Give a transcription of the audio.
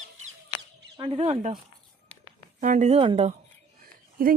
ഇത് കണ്ടോ, ഇത് കണ്ടോ, ഇത്.